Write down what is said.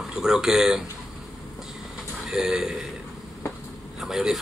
Yo creo que la mayor